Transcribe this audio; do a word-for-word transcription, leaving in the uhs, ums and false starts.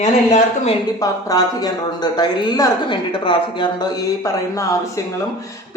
ഞാൻ എല്ലാവർക്കും വേണ്ടി പ്രാർത്ഥിക്കാറുണ്ട് കേട്ടോ. എല്ലാവർക്കും വേണ്ടിയിട്ട് പ്രാർത്ഥിക്കാറുണ്ട്. ഈ പറയുന്ന ആവശ്യങ്ങളും.